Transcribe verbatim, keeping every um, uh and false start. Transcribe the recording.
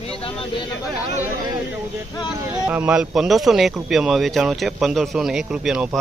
આ માલ પંદરસો ને એક રૂપિયામાં વેચાણો છે. પંદરસો ને એક રૂપિયાનો ભાવ.